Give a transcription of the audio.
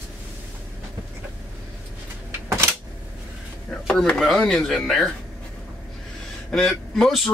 Yeah, throw me my onions in there. And most of the